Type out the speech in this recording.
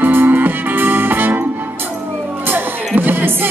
You better say.